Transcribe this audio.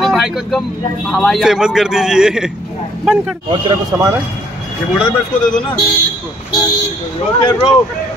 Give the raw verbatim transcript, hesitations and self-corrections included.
भाई को एकदम हवाई फेमस कर दीजिए। बंद कर। और तेरा कुछ सामान है? ये बोतल में इसको दे दो ना। Okay bro.